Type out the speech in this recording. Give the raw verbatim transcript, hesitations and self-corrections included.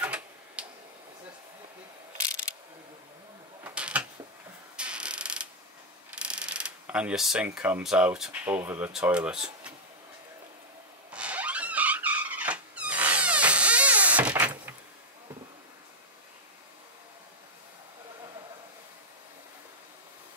And your sink comes out over the toilet.